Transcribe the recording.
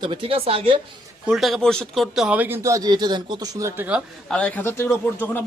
হবে, ঠিক আছে? আগে ফুল টাকা পরিশোধ করতে হবে কিন্তু। আজ এটা দেন কত সুন্দর একটা কালার। আর 1000 টাকার ওপর যখন।